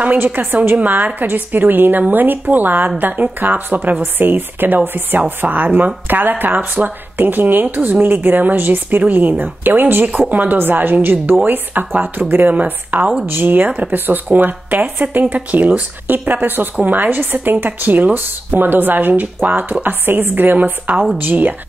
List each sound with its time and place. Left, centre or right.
0.0 s speech: right
12.5 s speech: right
13.3 s speech: right